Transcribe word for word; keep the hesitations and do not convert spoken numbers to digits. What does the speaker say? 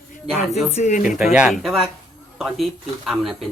ย่านอยู่ ซื่อๆ เป็นตาย้าน แต่ว่าตอนที่คืออำน่ะเป็น